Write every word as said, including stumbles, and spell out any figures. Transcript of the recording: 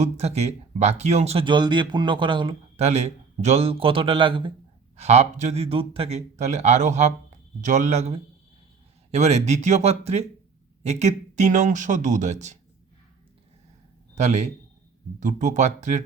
দুধ থাকে, বাকি অংশ জল দিয়ে পূর্ণ করা হলো, তাহলে জল কতটা লাগবে? হাফ যদি দুধ থাকে তাহলে আরও হাফ জল লাগবে। এবারে দ্বিতীয় পাত্রে একের তিন অংশ দুধ আছে, তাহলে দুটো পাত্রের।